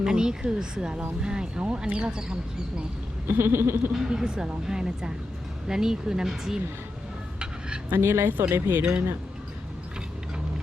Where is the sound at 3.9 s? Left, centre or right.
Centre.